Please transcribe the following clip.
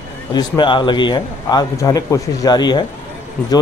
जिसमें आग लगी है। आग बुझाने की कोशिश जारी है। जो।